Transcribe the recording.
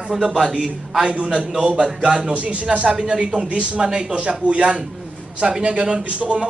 From the body, I do not know, but God knows. Yung sinasabi niya ritong this man na ito, siya po yan. Sabi niya gano'n, gusto ko.